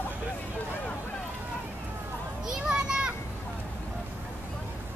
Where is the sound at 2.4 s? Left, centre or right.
Centre.